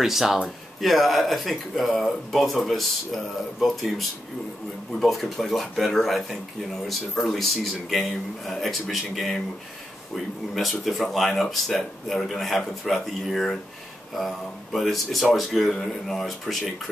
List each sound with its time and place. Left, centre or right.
0.0 s speech: centre
4.9 s speech: centre